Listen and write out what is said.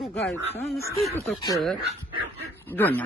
Ругаются. Ну что это такое? Доня.